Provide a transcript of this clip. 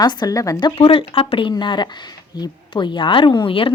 சொல்ல வந்த பொருள் அப்படின்னாரு. இப்போ யார் உயர்ந்த